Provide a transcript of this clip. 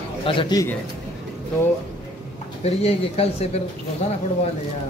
अच्छा ठीक है, तो फिर ये है कि कल से फिर रोज़ाना फुटबॉल है या?